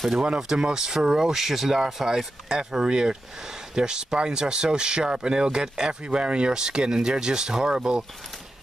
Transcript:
But one of the most ferocious larvae I've ever reared. Their spines are so sharp and they'll get everywhere in your skin, and they're just horrible.